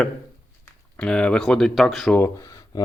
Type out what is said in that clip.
Виходить так, що.